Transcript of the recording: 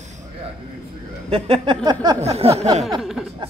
Yeah, I didn't even figure that.